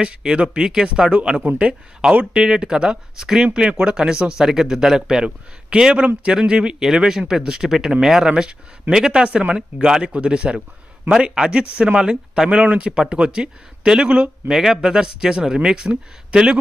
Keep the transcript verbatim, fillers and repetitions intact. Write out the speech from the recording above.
ఏదో పీకేస్తాడు అనుకుంటే out dated కదా, స్క్రీన్ ప్లే కూడా కనీసం సరిగ్గా దిద్దలేకపోయారు. కేవలం చిరంజీవి ఎలివేషన్పై దృష్టి పెట్టిన మేయర్ రమేష్ మిగతా సినిమాని గాలి కుదిరేశారు. మరి అజిత్ సినిమాల్ని తమిళం నుంచి పట్టుకొచ్చి తెలుగులో మెగా బ్రదర్స్ చేసిన రీమేక్స్ని తెలుగు